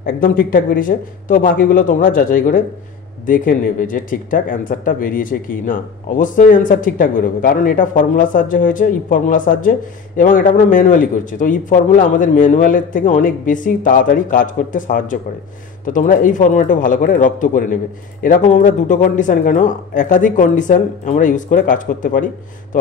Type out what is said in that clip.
একদম ঠিকঠাক বেরিয়েছে। তো বাকিগুলো তোমরা যাচাই করে দেখে নেবে যে ঠিকঠাক অ্যান্সারটা বেরিয়েছে কি না। অবশ্যই অ্যান্সার ঠিকঠাক বেরোবে, কারণ এটা ফর্মুলার সাহায্যে হয়েছে, ইফ ফর্মুলার সাহায্যে, এবং এটা আমরা ম্যানুয়ালি করছি। তো if formula আমাদের ম্যানুয়ালের থেকে অনেক বেশি তাড়াতাড়ি কাজ করতে সাহায্য করে। তো তোমরা এই ফর্মুলাটা ভালো করে রপ্ত করে নেবে। এরকম আমরা দুটো কন্ডিশান কেন, একাধিক কন্ডিশান আমরা ইউজ করে কাজ করতে পারি। তো।